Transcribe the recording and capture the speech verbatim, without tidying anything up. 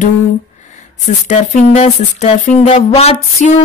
Do. Sister finger, sister finger, what's you